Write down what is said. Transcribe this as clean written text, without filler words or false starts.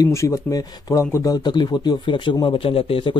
मुसीबत में थोड़ा उनको दर्द तकलीफ होती है और फिर अक्षय कुमार बचाने जाते हैं। ऐसे।